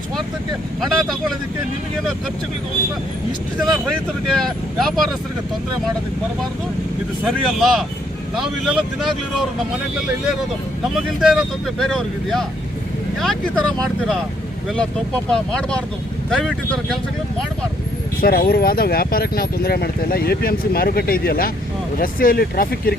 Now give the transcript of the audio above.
ಸ್ವಾರ್ಥಕ್ಕೆ ಹಣ ತಗೊಳ್ಳೋದಕ್ಕೆ, ನಿಮಗೇನೋ ಖರ್ಚುಗಳಿಗೋಸ್ಕರ ಇಷ್ಟು ಜನ ರೈತರಿಗೆ, ವ್ಯಾಪಾರಸ್ಥರಿಗೆ ತೊಂದರೆ ಮಾಡೋದಕ್ಕೆ ಬರಬಾರ್ದು. ಇದು ಸರಿಯಲ್ಲ. ನಾವು ಇಲ್ಲೆಲ್ಲ ದಿನಾಗ್ಲಿರೋರು, ನಮ್ಮ ಮನೆಗಳೆಲ್ಲ ಇಲ್ಲೇ ಇರೋದು. ನಮಗಿಲ್ದೇ ಇರೋ ತೊಂದರೆ ಬೇರೆಯವ್ರಿಗಿದೆಯಾ? ಯಾಕೆ ಈ ಥರ ಮಾಡ್ತೀರಾ? ಇವೆಲ್ಲ ತಪ್ಪಪ್ಪ, ಮಾಡಬಾರ್ದು. ದಯವಿಟ್ಟು ಈ ಥರ ಕೆಲಸಗಳನ್ನು ಮಾಡಬಾರ್ದು. ಸರ್, ಅವ್ರ ವಾದ ವ್ಯಾಪಾರಕ್ಕೆ ನಾವು ತೊಂದರೆ ಮಾಡ್ತಾ ಇಲ್ಲ. ಎಪಿಎಂಸಿ ಮಾರುಕಟ್ಟೆ ಇದೆಯಲ್ಲ, ರಸ್ತೆಯಲ್ಲಿ ಟ್ರಾಫಿಕ್.